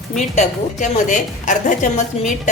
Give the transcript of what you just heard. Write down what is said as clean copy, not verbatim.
मीठ टाकू. त्याच्यामध्ये अर्धा चम्मच मीठ.